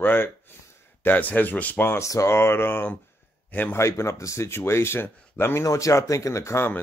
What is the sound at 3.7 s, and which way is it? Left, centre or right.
Speech, left.